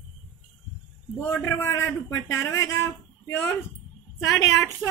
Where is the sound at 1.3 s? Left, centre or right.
Left.